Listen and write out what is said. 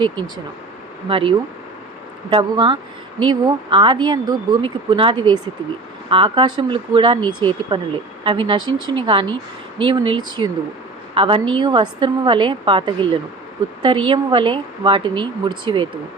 అభిషేకించెను. మరియు ప్రభువా, నీవు ఆదియందు భూమికి పునాది వేసితివి, ఆకాశములు కూడా నీ చేతి పనులే. అవి నశించును గాని నీవు నిలిచియుందువు. అవన్నీయు వస్త్రము వలె పాతగిల్లును, ఉత్తరీయము వలె వాటిని ముడిచివేతువు.